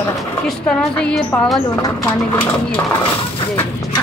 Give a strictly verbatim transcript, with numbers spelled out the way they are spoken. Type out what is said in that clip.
किस तरह से ये पागल हो रहे हैं खाने के लिए। ये देखिए।